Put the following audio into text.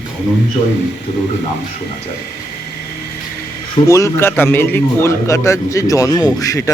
ধনঞ্জয় মিত্রর নাম শোনা যায়। কলকাতা, মেনলি কলকাতার যে জন্ম সেটা।